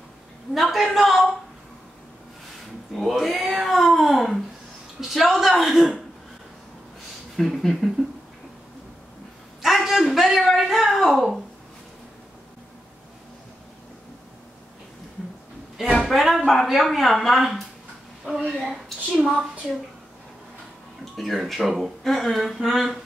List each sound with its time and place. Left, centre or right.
0.6 s speech: centre
2.9 s cat: centre
5.0 s speech: centre
7.3 s speech: centre
9.6 s a sound: centre
16.0 s speech: centre
21.0 s speech: centre